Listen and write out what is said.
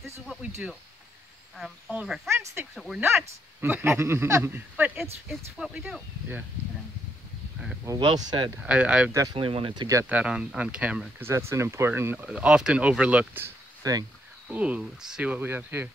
This is what we do. All of our friends think that we're nuts, but it's what we do. Yeah. You know? All right. Well, well said. I definitely wanted to get that on camera because that's an important, often overlooked thing. Ooh, let's see what we have here.